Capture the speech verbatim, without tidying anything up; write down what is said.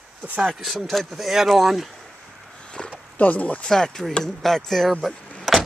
The fact is some type of add-on. Doesn't look factory in back there, but.